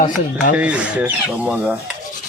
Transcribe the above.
সেই টেস্ট বা মজা।